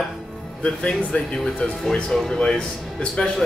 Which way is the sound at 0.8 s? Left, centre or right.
Centre.